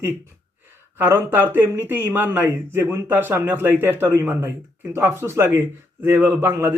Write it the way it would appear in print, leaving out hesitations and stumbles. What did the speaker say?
ঠিক, কারণ তার তো এমনিতেই ইমান নাই, যেগুন তার সামনে আসলে এটা একটারও ইমান নাই। কিন্তু আফসোস লাগে যে বাংলাদেশ।